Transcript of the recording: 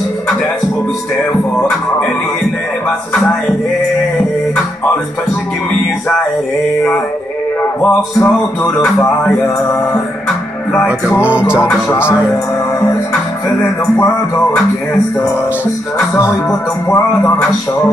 That's what we stand for. Alienated by society. All this pressure give me anxiety. Walk slow through the fire. Like Fucking love Ty Dolla Sign. Feeling the world go against us. So we put the world on our shoulders.